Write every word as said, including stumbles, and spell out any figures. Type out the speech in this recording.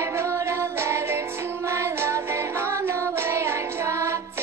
Wrote a letter to my love, and on the way I dropped.